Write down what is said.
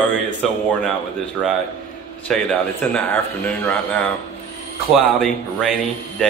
I'm gonna get so worn out with this ride. Check it out. It's in the afternoon right now. Cloudy, rainy day.